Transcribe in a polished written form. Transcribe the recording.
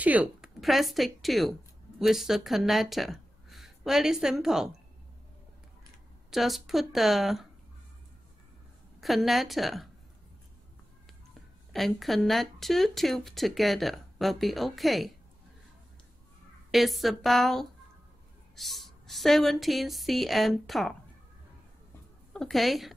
Tube, plastic tube with the connector. Very simple. Just put the connector and connect two tubes together, will be okay. It's about 17 cm tall. Okay.